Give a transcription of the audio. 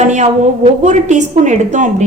தனியாவோ ஒவ்வொரு டீஸ்பூன் எடுத்தோம்.